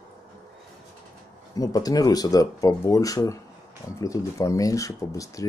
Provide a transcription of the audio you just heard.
Ну, потренируйся, да, побольше, амплитуду поменьше, побыстрее.